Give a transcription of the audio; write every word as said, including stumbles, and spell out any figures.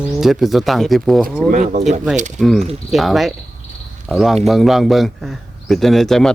เจ็ดเป็นตัวตั้งที่ปู โอ้ เจ็ดไว้ อืม เจ็ดไว้ เอาลองเบิ่งลองเบิ่ง ค่ะ เป็นจังไดจังมา